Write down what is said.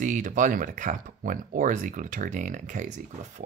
C, the volume of the cap when R is equal to 13 and K is equal to 4.